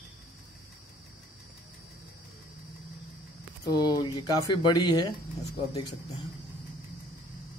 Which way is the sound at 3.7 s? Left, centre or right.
Centre.